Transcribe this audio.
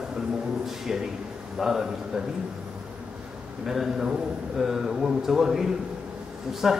بالموروث الشعري العربي القديم، بمعنى أنه هو متوغل وصاحب.